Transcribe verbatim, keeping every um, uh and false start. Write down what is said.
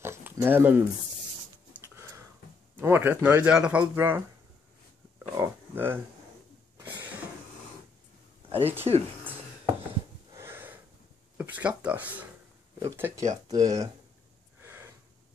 Nej, men hon var rätt nöjd i alla fall, bra. Ja, det, ja, det är kul. Uppskattas. Jag upptäcker att eh,